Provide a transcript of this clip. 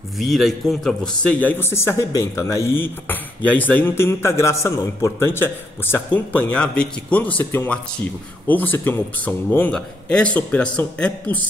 Vira aí contra você e aí você se arrebenta, né? E aí isso daí não tem muita graça não. O importante é você acompanhar, ver que quando você tem um ativo ou você tem uma opção longa, essa operação é possível.